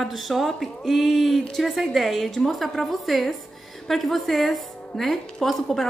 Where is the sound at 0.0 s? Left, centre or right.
Centre.